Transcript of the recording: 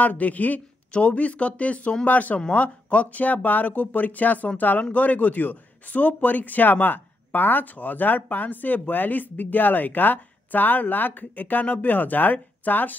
देखि 24 गते सोमबारसम्म कक्षा 12 को परीक्षा सञ्चालन गरेको थियो। सो परीक्षामा 5542 विद्यालयका 4,91,400।